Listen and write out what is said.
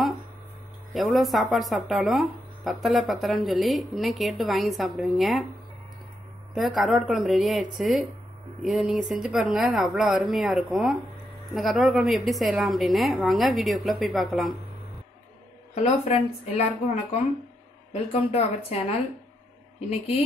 எவ்வளோ சாப்பாடு சாப்பிட்டாலும் பத்தலை பத்தலைன்னு சொல்லி இன்னும் கேட்டு வாங்கி சாப்பிடுவீங்க. இப்போ கருவாடு குழம்பு ரெடி ஆயிடுச்சு. இதை நீங்கள் செஞ்சு பாருங்கள், அது அவ்வளோ அருமையாக இருக்கும். இந்த கருவாடு குழம்பு எப்படி செய்யலாம் அப்படின்னு வாங்க வீடியோக்குள்ளே போய் பார்க்கலாம். ஹலோ ஃப்ரெண்ட்ஸ், எல்லாருக்கும் வணக்கம். Welcome to our channel. இன்றைக்கி